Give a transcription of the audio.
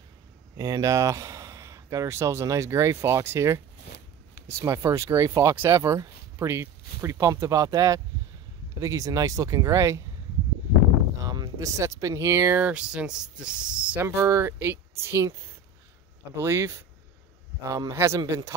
And got ourselves a nice gray fox here. This is my first gray fox ever. Pretty pumped about that. I think he's a nice looking gray. This set's been here since December 18th, I believe. Hasn't been